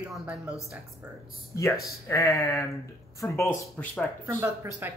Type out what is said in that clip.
On by most experts. Yes, and from both perspectives. From both perspectives.